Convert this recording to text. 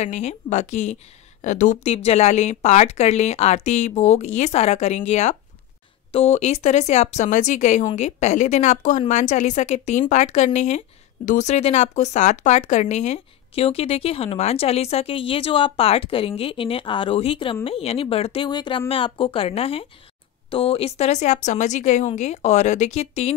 करने हैं। बाकी धूप दीप जला लें, पाठ कर लें, आरती भोग ये सारा करेंगे आप। तो इस तरह से आप समझ ही गए होंगे। पहले दिन आपको हनुमान चालीसा के 3 पाठ करने हैं, दूसरे दिन आपको 7 पाठ करने हैं। क्योंकि देखिए हनुमान चालीसा के ये जो आप पाठ करेंगे इन्हें आरोही क्रम में यानी बढ़ते हुए क्रम में आपको करना है। तो इस तरह से आप समझ ही गए होंगे। और देखिए 3